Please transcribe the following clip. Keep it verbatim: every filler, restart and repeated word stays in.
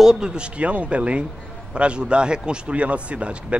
Todos os que amam Belém para ajudar a reconstruir a nossa cidade. Que Belém